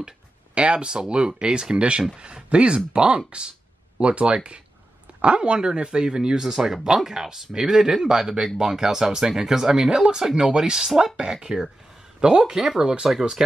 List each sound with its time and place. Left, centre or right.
0.6 s speech: right
6.5 s speech: centre